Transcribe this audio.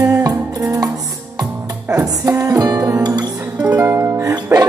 Atrás, hacia atrás. Pero